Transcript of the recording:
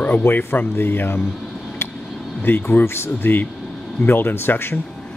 Away from the grooves, the milled in section.